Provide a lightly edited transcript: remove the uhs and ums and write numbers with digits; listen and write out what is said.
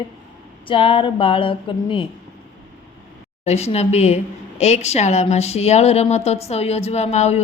ચાર બાળકને. પ્રશ્ન 2. એક શાળામાં શિયાળુ રમતોત્સવ યોજવામાં આવ્યો.